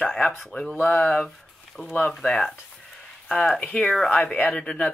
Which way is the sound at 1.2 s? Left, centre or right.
Centre.